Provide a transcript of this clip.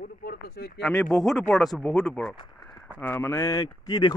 আমি বহুত ওপৰত আছোঁ, বহুত ওপৰত। মানে কি দেখো।